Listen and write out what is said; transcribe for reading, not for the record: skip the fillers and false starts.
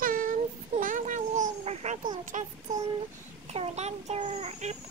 Friends, मैं लाई हूँ एक बहुत इंटरेस्टिंग प्रोडक्ट जो आप।